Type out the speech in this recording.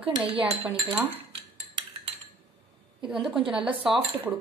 நெய் ஆட் பண்ணிக்கலாம். இது வந்து கொஞ்சம் நல்லா சாஃப்ட் கொடுக்கும்.